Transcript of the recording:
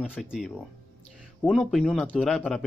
Efectivo. Una opinión natural para